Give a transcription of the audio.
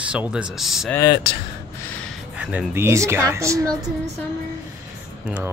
Sold as a set. And then these guys. Isn't that gonna melt in the summer? No.